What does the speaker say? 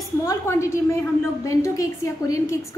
Small quantity में हम लोग बेंटो केक्स या कोरियन केक्स को।